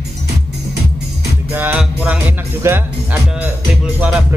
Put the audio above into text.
Juga kurang enak juga, ada timbul suara.